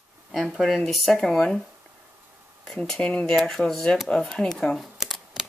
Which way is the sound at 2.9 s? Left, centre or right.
Left.